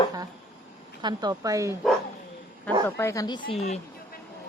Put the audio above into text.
นะคะ คันต่อไป คันต่อไปคันที่สี่